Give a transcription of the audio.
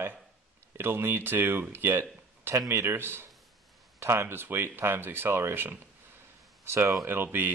It'll need to get 10 meters times its weight times the acceleration. So it'll be